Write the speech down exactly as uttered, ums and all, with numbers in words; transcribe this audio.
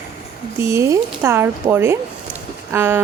দিয়ে তারপরে।